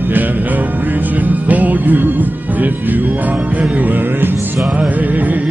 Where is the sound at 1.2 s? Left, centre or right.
Right.